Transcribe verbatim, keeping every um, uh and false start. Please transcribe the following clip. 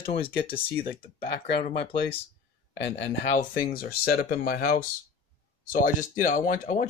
Don't always get to see like the background of my place and, and how things are set up in my house. So I just, you know, I want, I want